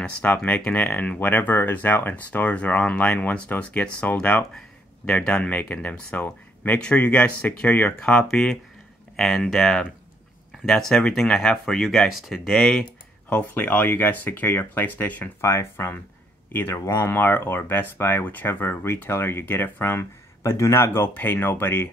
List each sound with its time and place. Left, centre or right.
0.5 s speech: left; by 12.6 s centre
13.3 s speech: left
15.4 s speech: left